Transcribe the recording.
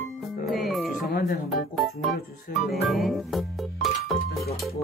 네. 주사 맞은 한번 꼭 주물러 주세요. 네. 일단 조금.